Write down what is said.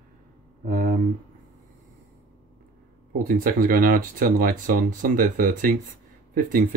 14 seconds ago now, I just turned the lights on. Sunday the 13th, 15:50.